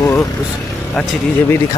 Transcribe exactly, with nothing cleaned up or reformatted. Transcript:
कुछ अच्छी चीज़ें भी दिखा।